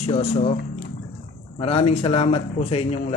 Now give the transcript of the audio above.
Bisyoso. Maraming salamat po sa inyong